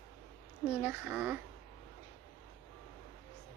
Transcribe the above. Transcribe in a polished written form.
นี่นะคะ